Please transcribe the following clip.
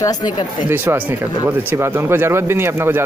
विश्वास नहीं करते। विश्वास नहीं करते, बहुत अच्छी बात है, उनको जरूरत भी नहीं अपने को।